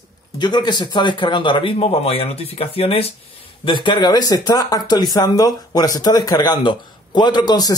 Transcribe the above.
Yo creo que se está descargando ahora mismo. Vamos a ir a notificaciones. Descarga, ¿ves? Se está actualizando. Bueno, se está descargando. 4,60.